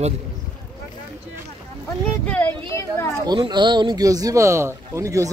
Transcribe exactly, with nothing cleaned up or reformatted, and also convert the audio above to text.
Hadi. Onun gözlüğü var. Onun, aa, onun gözlüğü var. Onun gözü.